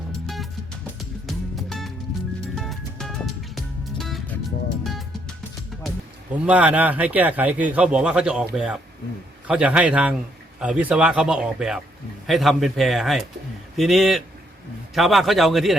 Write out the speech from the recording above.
ผมว่านะให้แก้ไขคือเขาบอกว่าเขาจะออกแบบ เขาจะให้ทางวิศวะเขามาออกแบบ ให้ทำเป็นแพให้ ทีนี้ ชาวบ้านเขาจะเอาเงินที่ไหน